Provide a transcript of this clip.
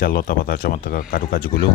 লতা পাতার চমৎকার কারুকাজগুলো।